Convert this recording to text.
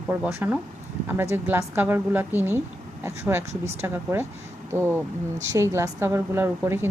উপর বসানো। আমরা যে গ্লাস কাভারগুলো কিনি 100-120 টাকা করে, তো সেই গ্লাস কাভারগুলোর উপরে কিন্তু।